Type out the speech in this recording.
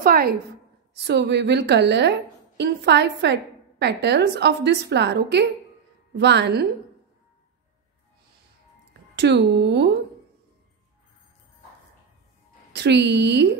5. So we will color in 5 petals of this flower, okay? 1, 2, 3,